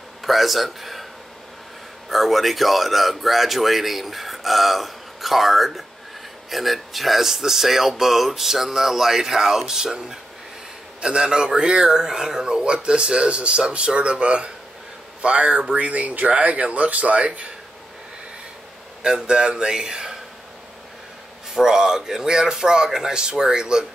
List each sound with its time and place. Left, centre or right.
0.2 s a man's voice: centre
2.0 s speech: centre; by 15.6 s right
15.7 s speech: right
19.2 s speech: right
21.5 s speech: centre